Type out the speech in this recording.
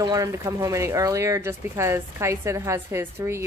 Don't want him to come home any earlier just because Kyson has his 3